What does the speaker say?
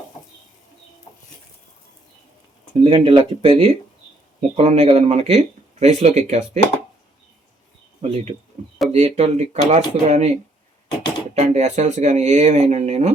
ఎందుకంటే ఇలా తిప్పేది ముక్కలు ఉన్నాయి కదండి మనకి, రైస్లోకి ఎక్కేస్తే మళ్ళీ ఇటు ఎటువంటి కలర్స్ కానీ ఎట్లాంటి ఎసెల్స్ కానీ ఏమైనా నేను.